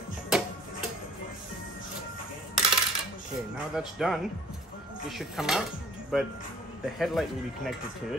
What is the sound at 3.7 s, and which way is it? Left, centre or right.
Speech, centre.